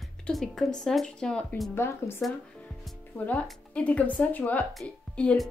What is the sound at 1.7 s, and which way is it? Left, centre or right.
Speech, left.